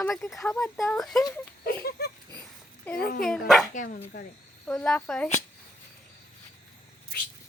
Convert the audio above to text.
আমাকে খাবার দাও। এই দেখেন। কেমন করে ও লাফায়।